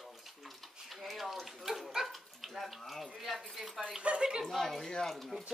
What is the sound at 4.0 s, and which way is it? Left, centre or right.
Speech, right.